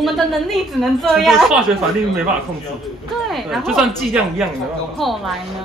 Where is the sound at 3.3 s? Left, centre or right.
Centre.